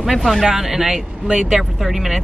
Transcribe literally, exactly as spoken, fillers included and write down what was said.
My phone down and I laid there for thirty minutes.